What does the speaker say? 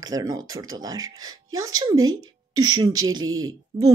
Oturdular. Yalçın Bey düşünceli, bu.